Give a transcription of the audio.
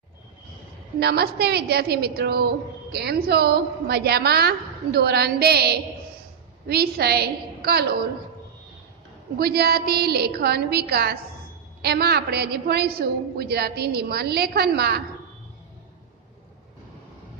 નમસ્તે વિદ્યાર્થી મિત્રો, કેમ છો? મજામાં? ધોરણ 2, વિષય કલોલ, ગુજરાતી લેખન વિકાસ. એમાં આપણે આજે ભણીશું ગુજરાતી નિબંધ લેખનમાં.